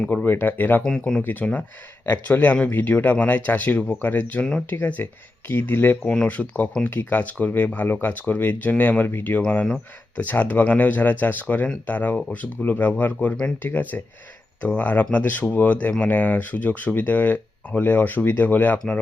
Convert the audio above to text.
করবো, এটা এরকম কোনো কিছু না। অ্যাকচুয়ালি আমি ভিডিওটা বানাই চাষির উপকারের জন্য, ঠিক আছে? কী দিলে কোন ওষুধ কখন কী কাজ করবে, ভালো কাজ করবে, এর জন্যেই আমার ভিডিও বানানো। তো ছাদ বাগানেও যারা চাষ করেন তারাও ওষুধগুলো ব্যবহার করবেন, ঠিক আছে? তো আর আপনাদের মানে সুযোগ সুবিধে হলে অসুবিধে হলে আপনারা।